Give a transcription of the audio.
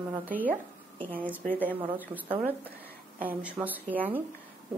اماراتيه، يعني سبراي ده إماراتي مستورد، مش مصري يعني.